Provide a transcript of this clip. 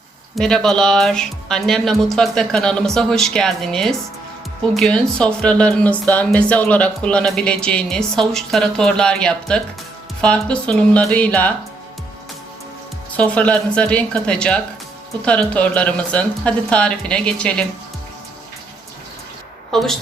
Merhabalar, Annemle Mutfakta kanalımıza hoş geldiniz. Bugün sofralarınızda meze olarak kullanabileceğiniz havuç taratorlar yaptık. Farklı sunumlarıyla sofralarınıza renk katacak bu taratorlarımızın hadi tarifine geçelim. Havuç